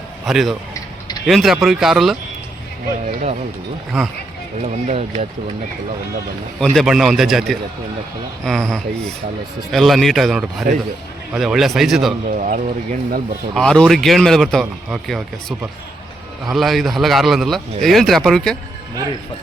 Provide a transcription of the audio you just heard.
ಭಾರಿ ಇದಾವೆ. ಏನು ರೀ ಅಪರೂಪಕ್ಕೆ ಆರಲ್ಲ? ಎರಡು ಅರಲ್ಲ ಇದು. ಒಳ್ಳೆ ಒಂದೇ ಜಾತಿ, ಒಂದೇ ಕುಲ, ಒಂದೇ ಬಣ್ಣ. ಒಂದೇ ಬಣ್ಣ, ಒಂದೇ ಜಾತಿ. ಜಾತಿ, ಒಂದೇ ಕುಲ. ಹಾಂ ಹಾಂ ಕೈ ಕಾಲು ಶಿಸ್ತು. ಎಲ್ಲ ನೀಟಾಗಿದೆ ನೋಡಿ, ಭಾರಿ ಇದೆ. ಅದೇ ಒಳ್ಳೆ ಸೈಜ್ ಇದಾವೆ. ಒಂದು 6.5 ಗೇಣ್ ಮೇಲೆ ಬರ್ತದೆ. 6.5 ಗೇಣ್ ಮೇಲೆ ಬರ್ತಾವೆ. Okay okay, super. ಹಲ್ಲ ಇದು ಹಲ್ಲಾಗ ಆರಲ್ಲ ಅಂದ್ರಲ್ಲ, ಏನು ರೀ ಅಪರೂಪಕ್ಕೆ? 3.20.